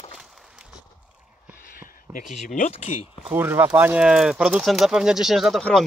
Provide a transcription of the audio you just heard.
Jaki zimniutki. Kurwa panie, producent zapewnia 10 lat ochrony.